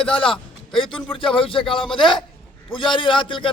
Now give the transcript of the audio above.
झाला तर इथून पुढच्या भविष्य काळामध्ये पुजारी राहतील का?